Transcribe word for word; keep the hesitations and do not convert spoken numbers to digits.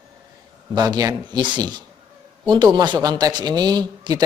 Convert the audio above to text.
Bagian isi. Untuk masukkan teks ini kita